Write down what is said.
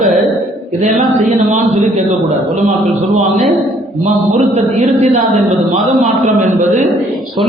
இதையெல்லாம் செய்யணுமான்னு சொல்லி கேட்கக்கூடாது. உலமாக்கள் சொல்லுவாங்க, முர்த்தத் இர்திதாத் என்பது மத மாற்றம் என்பது.